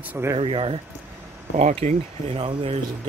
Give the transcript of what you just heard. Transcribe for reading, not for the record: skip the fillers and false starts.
So there we are, walking. You know, there's a